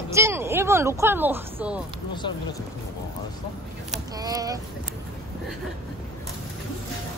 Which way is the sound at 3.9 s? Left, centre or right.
Centre.